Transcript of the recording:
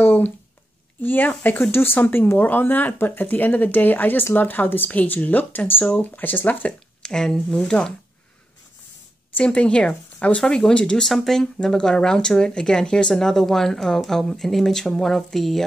So yeah, I could do something more on that, but at the end of the day, I just loved how this page looked, and so I just left it and moved on. Same thing here. I was probably going to do something, never got around to it. Again, here's another one, an image from one of the